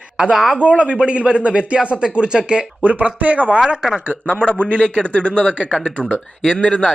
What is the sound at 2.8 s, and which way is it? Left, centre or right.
Speech, right.